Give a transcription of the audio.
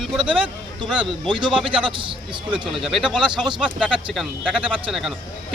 করে দেবে, তোমরা বৈধভাবে যারা স্কুলে চলে যাবে। এটা বলার সাহস দেখাচ্ছে কেন, দেখাতে পারছে না কেন?